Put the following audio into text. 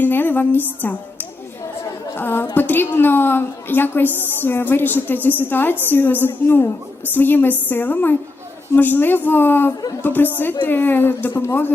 Звільнили вам місця. Потрібно якось вирішити цю ситуацію, ну, своїми силами, можливо, попросити допомоги.